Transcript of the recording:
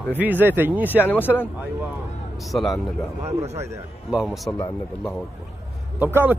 في زي تجنيس يعني مثلا؟ أيوه. الصلاة على النبي. ما هي رشايده يعني. اللهم صل على النبي، الله أكبر. طب كم؟